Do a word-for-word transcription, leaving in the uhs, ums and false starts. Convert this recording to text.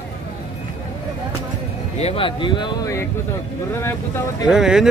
ఏమా దిగావు, ఎక్కుతావు, గుర్రం ఎక్కుతావు. ఏం ఏం?